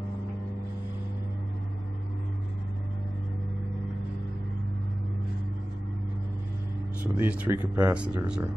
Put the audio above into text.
So these three capacitors are